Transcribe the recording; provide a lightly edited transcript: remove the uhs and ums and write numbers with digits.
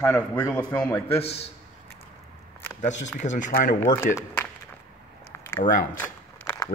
Kind of wiggle the film like this. That's just because I'm trying to work it around.